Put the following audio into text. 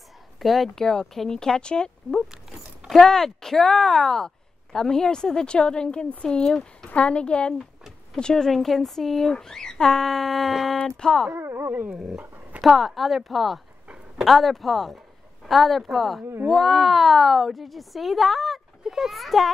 Good girl. Can you catch it? Boop. Good girl. Come here so the children can see you. And again, the children can see you. And paw. Paw. Other paw. Other paw. Other paw. Whoa! Did you see that? Look at